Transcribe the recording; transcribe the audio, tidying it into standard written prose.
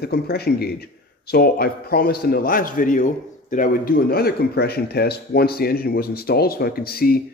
The compression gauge. So I've promised in the last video that I would do another compression test once the engine was installed so I could see